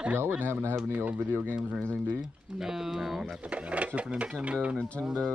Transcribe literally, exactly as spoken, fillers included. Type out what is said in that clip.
Y'all wouldn't happen to have any old video games or anything, do you? No. No, not the, no. Super Nintendo, Nintendo.